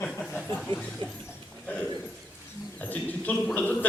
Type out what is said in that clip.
तिथून पुढं तर.